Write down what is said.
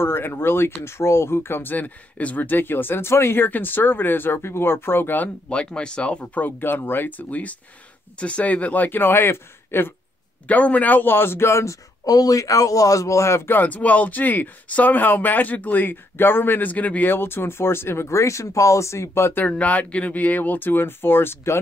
And really control who comes in is ridiculous. And it's funny you hear conservatives or people who are pro-gun, like myself, or pro-gun rights at least, to say that, like, you know, hey, if government outlaws guns, only outlaws will have guns. Well, gee, somehow magically government is going to be able to enforce immigration policy, but they're not going to be able to enforce gun